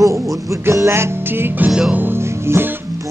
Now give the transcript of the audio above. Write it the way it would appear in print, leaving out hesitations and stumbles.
With galactic laws. Yeah.